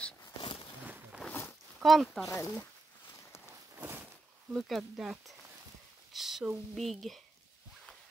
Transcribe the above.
Kantarelli. Look at that. It's so big.